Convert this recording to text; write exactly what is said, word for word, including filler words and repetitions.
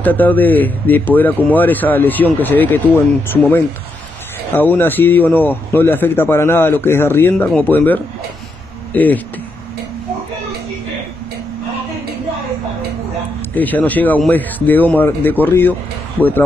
Tratar de, de poder acomodar esa lesión que se ve que tuvo en su momento. Aún así, digo, no, no le afecta para nada lo que es la rienda, como pueden ver. Este. Ella no llega a un mes de doma de corrido, porque